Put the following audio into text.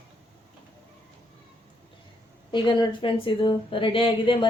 ಈಗ ನೋಡಿ ಫ್ರೆಂಡ್ಸ್, ಇದು ರೆಡಿಯಾಗಿದೆ.